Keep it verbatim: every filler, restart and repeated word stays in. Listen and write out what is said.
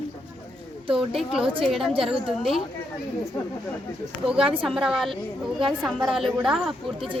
తోటి క్లోజ్ చేయడం జరుగుతుంది. ఉగాది సంబరాలు ఉగాది సంబరాలు కూడా పూర్తి.